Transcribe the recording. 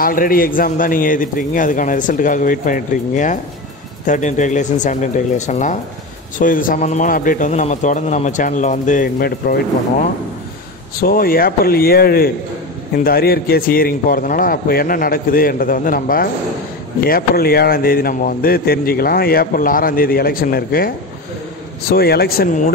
Already exam தான் நீங்கள் எழுதிட்டுருக்கீங்க, அதுக்கான ரிசல்ட்டுக்காக வெயிட் பண்ணிகிட்ருக்கீங்க. 13 ரெகுலேஷன் 17 ரெகுலேஷன்லாம். ஸோ இது சம்மந்தமான அப்டேட் வந்து நம்ம தொடர்ந்து நம்ம சேனலில் வந்து இனிமேட்டு ப்ரொவைட் பண்ணுவோம். ஸோ ஏப்ரல் 7 இந்த arrear case hearing போகிறதுனால அப்போ என்ன நடக்குதுன்றதை வந்து நம்ம ஏப்ரல் 7ஆம் தேதி நம்ம வந்து தெரிஞ்சுக்கலாம். ஏப்ரல் 6ஆம் தேதி எலெக்ஷன் இருக்குது. So election.